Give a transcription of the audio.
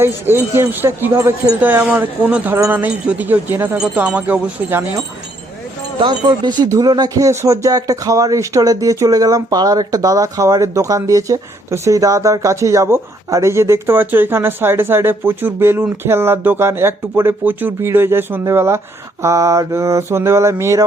এই গেমসটা কিভাবে খেলতে হয় আমার কোনো ধারণা নেই, যদি কেউ জেনে থাকো তো আমাকে অবশ্যই জানিও। তারপর বেশি ধুলো না খেয়ে সজ্জা একটা খাবারের স্টলে দিয়ে চলে গেলাম। পাড়ার একটা দাদা খাবারের দোকান দিয়েছে, তো সেই দাদার কাছেই যাব। আর এই যে দেখতে পাচ্ছ এখানে সাইডে সাইডে প্রচুর বেলুন, খেলনার দোকান, একটু পরে প্রচুর ভিড় হয়ে যায় সন্ধেবেলা। আর সন্ধেবেলায় মেয়েরা।